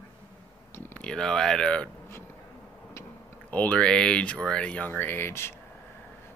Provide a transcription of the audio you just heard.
You know, at a older age or at a younger age.